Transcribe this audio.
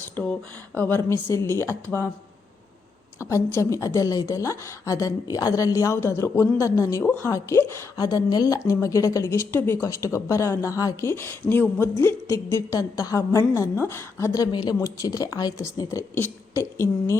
ವರ್ಮಿಸಿಲ್ಲಿ ಅಥವಾ ಪಂಚಮಿ ಅದೆಲ್ಲ ಇದೆಲ್ಲ, ಅದರಲ್ಲಿ ಯಾವುದಾದ್ರೂ ಒಂದನ್ನು ನೀವು ಹಾಕಿ, ಅದನ್ನೆಲ್ಲ ನಿಮ್ಮ ಗಿಡಗಳಿಗೆ ಎಷ್ಟು ಬೇಕೋ ಅಷ್ಟು ಗೊಬ್ಬರವನ್ನು ಹಾಕಿ, ನೀವು ಮೊದಲೇ ತೆಗೆದಿಟ್ಟಂತಹ ಮಣ್ಣನ್ನು ಅದರ ಮೇಲೆ ಮುಚ್ಚಿದರೆ ಆಯಿತು ಸ್ನೇಹಿತರೆ. ಇಷ್ಟೇ, ಇನ್ನೇ.